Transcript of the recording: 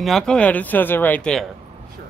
Knucklehead, it says it right there. Sure.